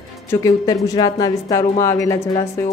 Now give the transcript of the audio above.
જોકે ઉત્તર ગુજરાતના વિસ્તારોમાં આવેલા જળાશયો.